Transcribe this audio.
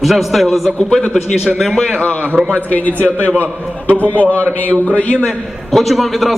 Вже встигли закупити, точніше не ми, а громадська ініціатива «Допомога армії України». Хочу вам відразу